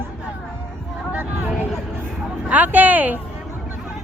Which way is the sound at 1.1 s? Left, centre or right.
Right.